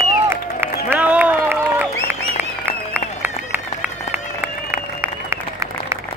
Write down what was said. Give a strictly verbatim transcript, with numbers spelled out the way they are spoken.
¡Bravo!